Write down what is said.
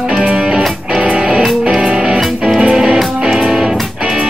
(no speech)